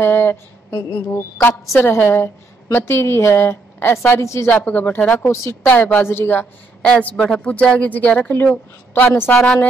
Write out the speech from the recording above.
है, वो काचर है, मतीरी है, ऐ सारी चीज आपके बठे रखो। सीटा है बाजरी का, ऐ बठे पूजा की जगह रख लियो। तो आने सारा ने।